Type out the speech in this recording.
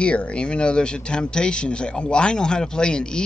Here, even though there's a temptation to say, oh, well, I know how to play in E.